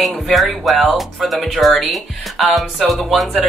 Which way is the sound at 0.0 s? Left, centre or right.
Centre.